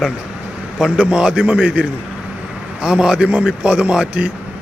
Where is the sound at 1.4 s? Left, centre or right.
Right.